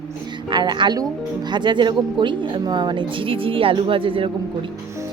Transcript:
আর আলু ভাজা যেরকম করি, মানে ঝিরি ঝিরি আলু ভাজা যেরকম করি।